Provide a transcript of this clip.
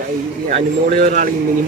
ഈ അനുമോളെ ഒരാൾ.